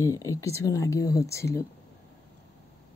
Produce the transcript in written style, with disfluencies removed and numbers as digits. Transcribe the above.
কিছুক্ষণ আগেও হচ্ছিল।